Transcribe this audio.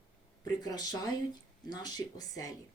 Прикрашають наші оселі.